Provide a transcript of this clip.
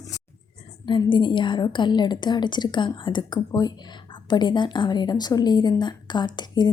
நந்தினி, யாரோ கல்லெடுத்து அடிச்சிருக்காங்க, அதுக்கு போய் அப்படிதான் அவளிடம் சொல்லியிருந்தான் கார்த்திக்.